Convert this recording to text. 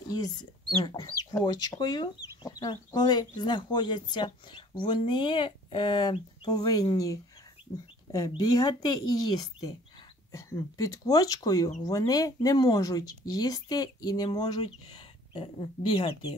Із квочкою, коли знаходяться, вони повинні бігати і їсти. Під квочкою вони не можуть їсти і не можуть бігати.